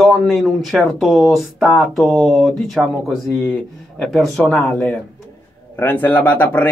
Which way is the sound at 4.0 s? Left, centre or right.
Centre.